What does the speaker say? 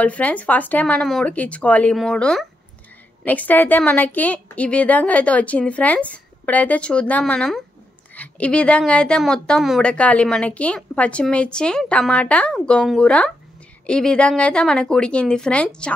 Friends. First time మనం ఉడికించుకోవాలి ఈ మూడు. నెక్స్ట్ అయితే మనకి ఈ విధంగా అయితే వచ్చింది ఫ్రెండ్స్. ఇప్పుడైతే చూద్దాం మనం. ఈ విధంగా అయితే మొత్తం ఉడకాలి మనకి. పచ్చిమిర్చి, టమాటా, గోంగూర ఈ విధంగా అయితే మనకు ఉడికింది ఫ్రెండ్స్.